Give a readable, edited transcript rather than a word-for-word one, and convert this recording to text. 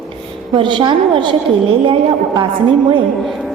वर्षानुवर्ष केलेल्या या उपासनेमुळे.